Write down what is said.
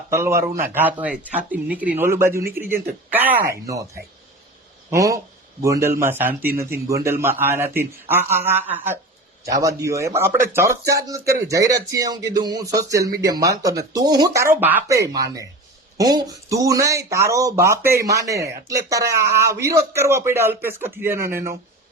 તલવારોના ઘાત હોય, છાતી નીકળીને ઓલી બાજુ નીકળી જાય ને તો કાંઈ ન થાય. હું ગોંડલમાં શાંતિ નથી ને ગોંડલમાં આ નથી ને આ આ આ આ આ જવા દ્યો, એમાં આપણે ચર્ચા જ નથી કરવી. જયરાજસિંહે હું કીધું, હું સોશિયલ મીડિયા માનતો ને તું હું તારો બાપે માને, હું તું નહીં તારો બાપે માને, એટલે તારે આ વિરોધ કરવા પડ્યા અલ્પેશ કથિરિયાનો ને એનો.